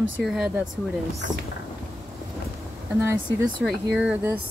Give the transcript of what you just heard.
Comes to your head, that's who it is. And then I see this right here. This